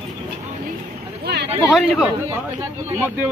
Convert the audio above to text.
पोखरीको।